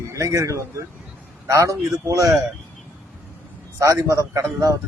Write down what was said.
இளைஞர்கள் வந்து நானும் இது போல சாதி மதம் கடந்து தான் வந்து.